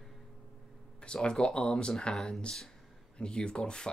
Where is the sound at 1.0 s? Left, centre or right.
Centre.